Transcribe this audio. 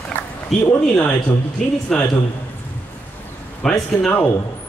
Die Unileitung, die Kliniksleitung weiß genau,